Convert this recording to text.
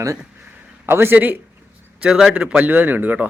അപ്പോൾ ശരി, ചെറുതായിട്ടൊരു പല്ലുവേദനയുണ്ട് കേട്ടോ.